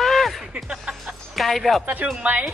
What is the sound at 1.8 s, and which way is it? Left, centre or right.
Speech, right.